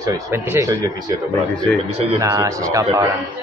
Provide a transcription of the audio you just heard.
26. 26-17 otra vez. 26. 26-17. Nah, se escapa ahora.